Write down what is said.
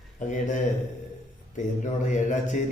അങ്ങയുടെ പേരിനോട് ഏഴാച്ചേരി.